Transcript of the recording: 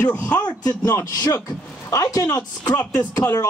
Your heart did not shook. I cannot scrub this color.